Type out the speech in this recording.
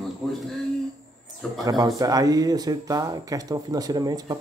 Uma coisa, né? Eu pagava. Aí você tá questão financeiramente para.